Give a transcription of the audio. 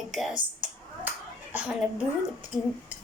Guys.